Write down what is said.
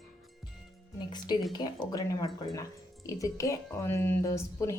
Next ಇದಕ್ಕೆ ಒಗ್ಗರಣೆ ಮಾಡ್ಕೊಳ್ಳೋಣ. ಇದಕ್ಕೆ ಒಂದು ಸ್ಪೂನ್.